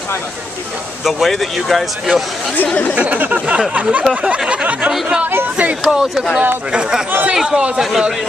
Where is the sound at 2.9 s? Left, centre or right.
Right.